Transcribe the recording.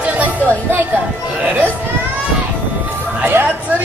な人はいないから。うるさい。操り。